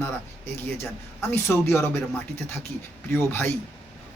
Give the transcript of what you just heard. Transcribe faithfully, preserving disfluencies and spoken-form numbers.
এগিয়ে যান। আমি সৌদি আরবের মাটিতে থাকি প্রিয় ভাই।